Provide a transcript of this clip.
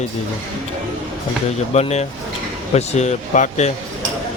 દીધી. આમ તો જે બને પછી પાકે.